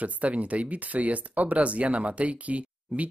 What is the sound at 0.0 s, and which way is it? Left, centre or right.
Speech, right.